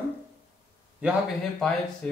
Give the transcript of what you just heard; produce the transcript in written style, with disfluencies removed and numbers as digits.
यहाँ पे है 5।